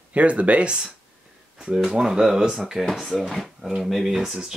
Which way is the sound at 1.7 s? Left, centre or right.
Centre.